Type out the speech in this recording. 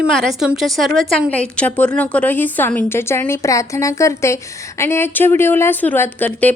महाराज तुमच्या सर्व चांगल्या इच्छा पूर्ण करो ही स्वामींच्या चरणी प्रार्थना करते आणि आजच्या व्हिडिओला सुरुवात करते.